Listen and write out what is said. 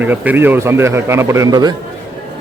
மிகப்பெரிய ஒரு சந்தையாக காணப்படுகின்றது.